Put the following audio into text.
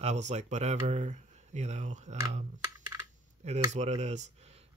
I was like, whatever, you know, it is what it is.